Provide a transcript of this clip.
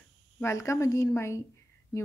Welcome again my new.